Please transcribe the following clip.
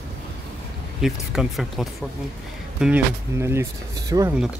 Лифт в конце платформы. Но мне на лифт все равно.